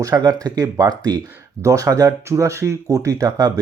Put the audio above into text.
কোষাগার থেকে বাড়তি 10,084 কোটি টাকা।